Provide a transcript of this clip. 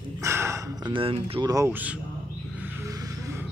And then drill the holes.